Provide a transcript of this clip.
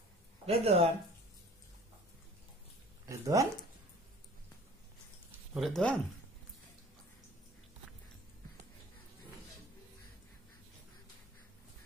Redwan. Redwan? Redwan?